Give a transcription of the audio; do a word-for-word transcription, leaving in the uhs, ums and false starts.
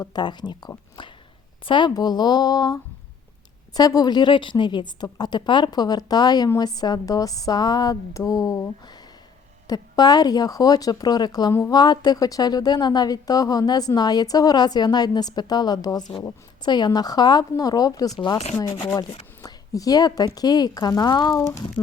Техніку. Це було... Це був ліричний відступ. А тепер повертаємося до саду. Тепер я хочу прорекламувати, хоча людина навіть того не знає. Цього разу я навіть не спитала дозволу. Це я нахабно роблю з власної волі. Є такий канал.